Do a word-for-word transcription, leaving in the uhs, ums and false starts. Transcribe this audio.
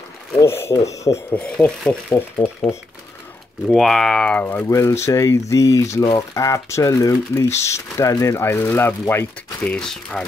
Oh, ho, ho, ho, ho, ho, ho, ho, ho. Wow, I will say these look absolutely stunning. I love white case and